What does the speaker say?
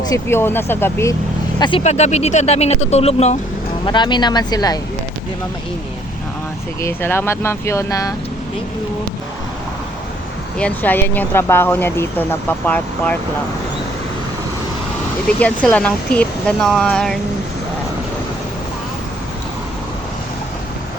Si Fiona sa gabi. Kasi pag gabi dito, ang daming natutulog, no? Oh, marami naman sila eh. Yes, di naman mainit. Oo, sige. Salamat, Ma'am Fiona. Thank you. Yan siya, yan yung trabaho niya dito. Nagpa-park-park lang. Ibigyan sila ng tip, ganon. Yan.